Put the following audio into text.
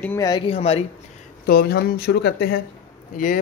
में आएगी हमारी। तो हम शुरू करते हैं। ये।